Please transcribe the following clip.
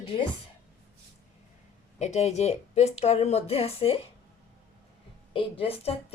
Dress, এটা এই যে পেস্ট কালারের মধ্যে আছে। এই ড্রেসটা।